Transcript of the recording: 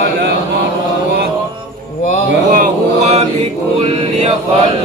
مروة وهو بكل خلق.